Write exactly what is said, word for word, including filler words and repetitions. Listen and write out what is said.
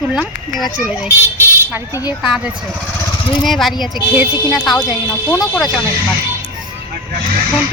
তুললাম, এবার চলে যাই। বাড়িতে গিয়ে কাজ আছে, দুই মেয়ে বাড়ি আছে, খেয়েছে কিনা তাও জানি না, ফোনও করেছে অনেকবার। ফোন।